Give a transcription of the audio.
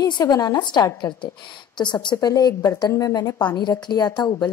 इसे बनाना स्टार्ट करते। तो सबसे पहले एक बर्तन में मैंने पानी रख लिया था उबलने।